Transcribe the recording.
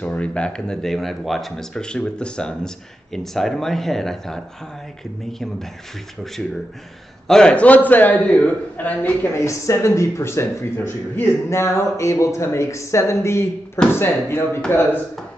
Story back in the day when I'd watch him, especially with the Suns, inside of my head, I thought I could make him a better free throw shooter. All right, so let's say I do, and I make him a 70% free throw shooter. He is now able to make 70%, because